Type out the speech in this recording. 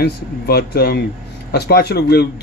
But a spatula will